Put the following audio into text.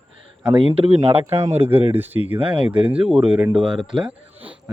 அந்த இன்டர்வியூ நடக்காமல் இருக்கிற டிஸ்ட்ரிக்கு தான் எனக்கு தெரிஞ்சு ஒரு 2 வாரத்தில்.